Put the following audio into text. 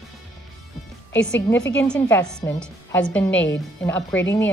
A significant investment has been made in upgrading the